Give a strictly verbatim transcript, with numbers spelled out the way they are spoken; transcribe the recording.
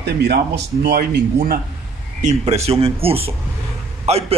Miramos, no hay ninguna impresión en curso. Hay.